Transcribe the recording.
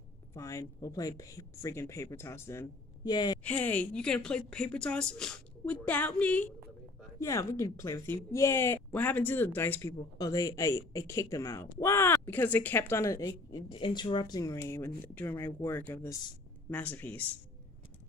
Fine, we'll play freaking paper toss then. Yeah. Hey, you gonna play paper toss without me? Yeah, we can play with you. Yeah. What happened to the dice people? Oh, I kicked them out. Why? Because they kept on interrupting me during my work of this masterpiece.